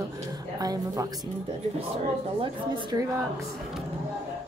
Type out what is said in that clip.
I am unboxing the Jeffree Star Deluxe Mystery Box.